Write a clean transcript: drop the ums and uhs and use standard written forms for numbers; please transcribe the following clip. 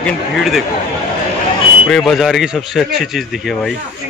लेकिन भीड़ देखो, पूरे बाजार की सबसे अच्छी चीज़ दिखी है भाई।